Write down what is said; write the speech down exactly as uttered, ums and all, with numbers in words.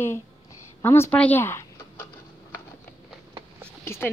Vamos para allá. Aquí está.